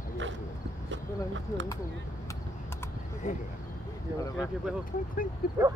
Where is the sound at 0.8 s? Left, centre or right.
Right.